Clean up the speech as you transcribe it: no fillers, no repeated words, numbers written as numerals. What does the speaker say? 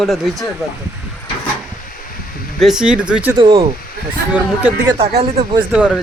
ওটা ধুইছে, বাদ দাও। বেশি ইট ধুইছে তো ও, ওর মুখের দিকে তাকালে তো বুঝতে পারবে।